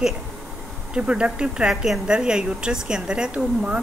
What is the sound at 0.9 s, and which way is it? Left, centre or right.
A woman's voice, centre.